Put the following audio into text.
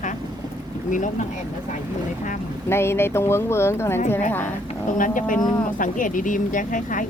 มีนกนางแอ่นอาศัยอยู่ในถ้ำ ในตรงเวิ้งเวิ้งตรงนั้นใช่ไหมคะ ตรงนั้นจะเป็นสังเกตดีๆ มันจะคล้ายๆ